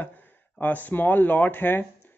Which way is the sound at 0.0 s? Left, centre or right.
Left.